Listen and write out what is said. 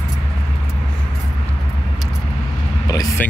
But I think